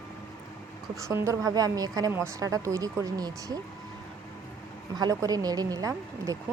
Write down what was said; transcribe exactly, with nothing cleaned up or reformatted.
খুব সুন্দরভাবে আমি এখানে মশলাটা তৈরি করে নিয়েছি। ভালো করে নেড়ে নিলাম, দেখুন।